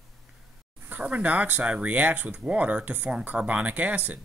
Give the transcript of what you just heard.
Carbon dioxide reacts with water to form carbonic acid.